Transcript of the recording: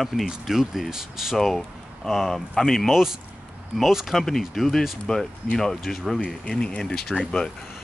Companies do this. So, I mean, most companies do this, but you know, just really in any industry. But